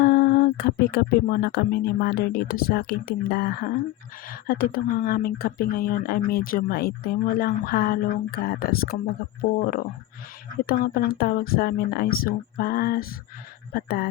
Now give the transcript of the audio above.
Kape-kape muna kami ni Mother dito sa aking tindahan. At ito nga ang aming kape ngayon ay medyo maitim, walang halong gatas, kumbaga puro. Ito nga palang tawag sa amin ay sopas, patatas.